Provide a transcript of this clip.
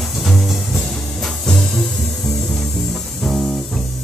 (no speech)